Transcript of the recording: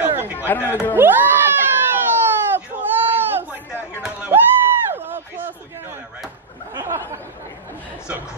Looking like that. Whoa! You know, when you look like that, you're not allowed within 50 yards of a high school. You know that, right? So.